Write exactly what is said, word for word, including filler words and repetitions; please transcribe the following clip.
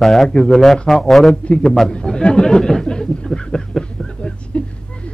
बताया कि जुलेखा औरत थी कि मर्द था।